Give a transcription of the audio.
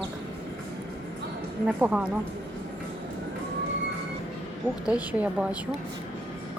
Непогано. Ух ти, що я бачу.